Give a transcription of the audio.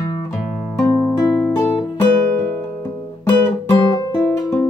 (no speech)